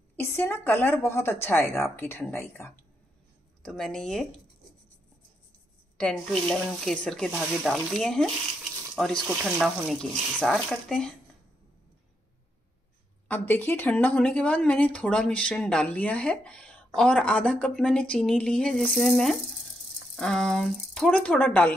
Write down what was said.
इससे ना कलर बहुत अच्छा आएगा आपकी ठंडाई का। तो मैंने ये 10 टू 11 केसर के धागे डाल दिए हैं और इसको ठंडा होने के इंतज़ार करते हैं। अब देखिए ठंडा होने के बाद मैंने थोड़ा मिश्रण डाल लिया है और आधा कप मैंने चीनी ली है, जिसमें मैं थोड़ा थोड़ा डाल।